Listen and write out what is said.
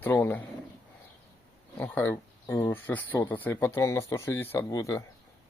Патрони. Ну, хай 600, а цей патрон на 160 буде.